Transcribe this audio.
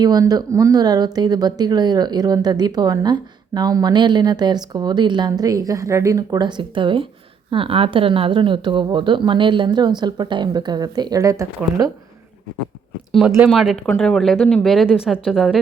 ಈ ಒಂದು 365 ಬತ್ತಿಗಳು ಇರುವಂಥ ದೀಪವನ್ನು ನಾವು ಮನೆಯಲ್ಲಿನ ತಯಾರಿಸ್ಕೋಬೋದು, ಇಲ್ಲಾಂದರೆ ಈಗ ರೆಡಿನೂ ಕೂಡ ಸಿಗ್ತವೆ. ಆ ಥರನಾದರೂ ನೀವು ತೊಗೋಬೋದು. ಮನೆಯಲ್ಲಂದರೆ ಒಂದು ಸ್ವಲ್ಪ ಟೈಮ್ ಬೇಕಾಗುತ್ತೆ. ಎಳೆ ತಕ್ಕೊಂಡು ಮೊದಲೇ ಮಾಡಿಟ್ಕೊಂಡ್ರೆ ಒಳ್ಳೆಯದು. ನೀವು ಬೇರೆ ದಿವಸ ಹಚ್ಚೋದಾದರೆ.